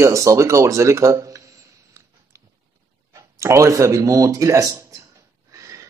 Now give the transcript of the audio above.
السابقة، ولذلك عرف بالموت الأسود.